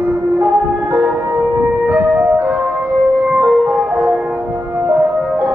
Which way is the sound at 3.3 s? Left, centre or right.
Right.